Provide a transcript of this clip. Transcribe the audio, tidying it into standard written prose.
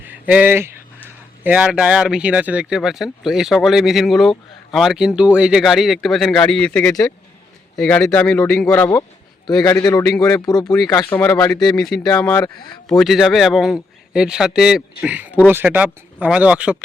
এই air Dier machine আছে দেখতে পাচ্ছেন। তো এই সকল এই মেশিনগুলো আমার কিন্তু এই যে গাড়ি দেখতে পাচ্ছেন, গাড়ি এসে গেছে, এই গাড়িতে আমি লোডিং করাবো। তো এই গাড়িতে লোডিং করে পুরোপুরি কাস্টমারের বাড়িতে মেশিনটা আমার পৌঁছে যাবে এবং এর সাথে পুরো সেট আমাদের ওয়ার্কশপ।